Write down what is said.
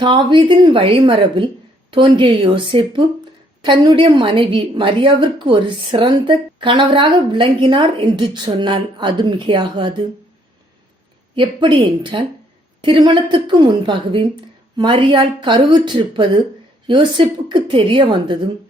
தாவீதின் வழிமரபில் தோன்றிய யோசேப்பு தன்னுடைய மனைவி மரியாவிற்கு ஒரு சிறந்த கணவராக விளங்கினார் என்று சொன்னால் அது மிகையாகாது. எப்படி என்றால், திருமணத்துக்கு முன்பாகவே மரியாள் கருவுற்றிருப்பது யோசேப்புக்கு தெரிய வந்ததும்.